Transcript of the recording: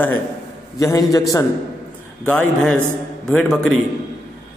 है। यह इंजेक्शन गाय, भैंस, भेड़, बकरी।